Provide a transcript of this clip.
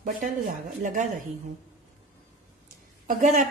Butter लगा रही हूँ। अगर आप